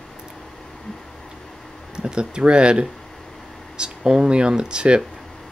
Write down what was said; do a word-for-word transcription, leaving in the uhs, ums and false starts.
That the thread is only on the tip.